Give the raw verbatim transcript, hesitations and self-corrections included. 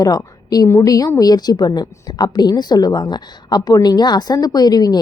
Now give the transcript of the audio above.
நீ முடியும், முயற்சி பண்ணு அப்படின்னு சொல்லுவாங்க. அப்போது நீங்கள் அசந்து போயிடுவீங்க.